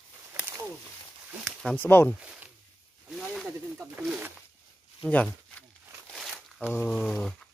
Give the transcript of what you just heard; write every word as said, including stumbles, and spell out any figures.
Làm sbon. Anh chẳng. Ờ.